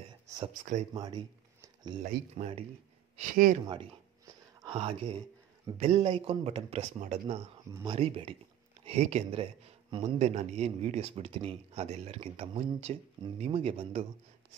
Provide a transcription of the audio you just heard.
Subscribe ಮಾಡಿ, like ಮಾಡಿ, share ಮಾಡಿ, ಹಾಗೆ bell icon button press ಮಾಡೋದನ್ನ ಮರಿಬೇಡಿ. ಏಕೆಂದರೆ ಮುಂದೆ ನಾನು ಏನು ವೀಡಿಯೋಸ್ ಬಿಡ್ತೀನಿ ಅದೆಲ್ಲರಿಗಿಂತ ಮುಂಚೆ ನಿಮಗೆ ಬಂದು.